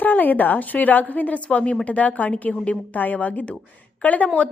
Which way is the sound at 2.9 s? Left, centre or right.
Left.